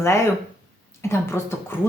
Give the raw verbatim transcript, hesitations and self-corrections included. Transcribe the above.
Землею. І там просто круто.